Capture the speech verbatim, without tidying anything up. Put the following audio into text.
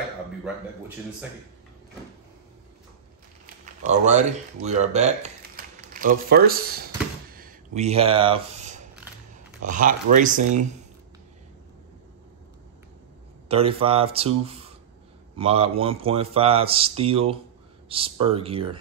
I'll be right back with you in a second. Alrighty, we are back. Up first, we have a Hot Racing thirty-five tooth mod one point five steel spur gear.